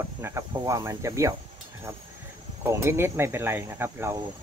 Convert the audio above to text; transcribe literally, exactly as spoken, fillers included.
นะครับ เพราะว่ามันจะเบี้ยวนะครับ โก่งนิดๆไม่เป็นไรนะครับ เรา